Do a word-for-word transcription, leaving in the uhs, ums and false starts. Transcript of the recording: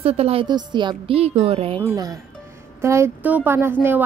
Setelah itu siap digoreng. Nah, setelah itu panasnya.